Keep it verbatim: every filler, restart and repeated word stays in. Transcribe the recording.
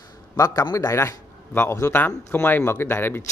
Bác cắm cái đẩy này vào ổ số tám, không may mà cái đẩy này bị.